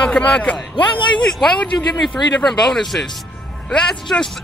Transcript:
Come on, come on. Why would you give me 3 different bonuses? That's just